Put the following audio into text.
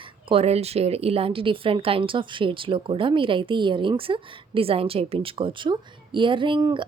coral shade, ఇలాంటి different kinds of షేడ్స్లో కూడా మీరైతే ear rings design చేయించుకోవచ్చు. Ear ring.